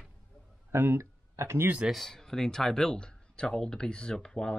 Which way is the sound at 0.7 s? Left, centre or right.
Right.